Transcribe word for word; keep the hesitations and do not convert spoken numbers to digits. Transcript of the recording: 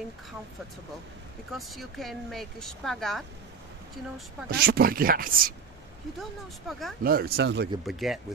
Comfortable because you can make a spagat. Do you know spagat? Spagat. You don't know spagat? No, it sounds like a baguette with.